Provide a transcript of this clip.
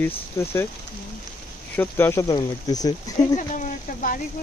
সত্যি অসাধারণ লাগতেছে। এখানে আমার একটা বাড়ি।